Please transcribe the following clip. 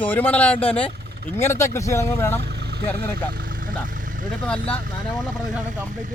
ഒരു മണലായിട്ട് തന്നെ ഇങ്ങനത്തെ കൃഷികൾ വേണം തിരഞ്ഞെടുക്കാൻ. കണ്ടാ, ഇവിടെ ഇപ്പോൾ നല്ല നനവുള്ള പ്രദേശമാണ്. കംപ്ലീറ്റ്.